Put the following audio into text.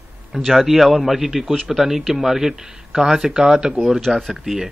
जाती है और मार्केट की कुछ पता नहीं कि मार्केट कहाँ से कहाँ तक और जा सकती है।